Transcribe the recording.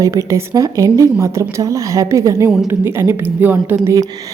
భయపెట్టేసినా ending మాత్రం చాలా హ్యాపీగానే ఉంటుంది అని బిందు అంటుంది.